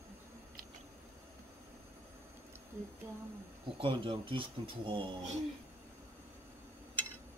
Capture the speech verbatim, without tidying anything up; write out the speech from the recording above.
들깨 하나. 국간장 두 스푼 투하.